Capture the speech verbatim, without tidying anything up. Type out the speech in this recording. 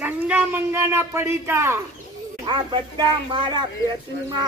ગંગા મંગાના પડીકા, આ બધા મારા પેકિંગમાં.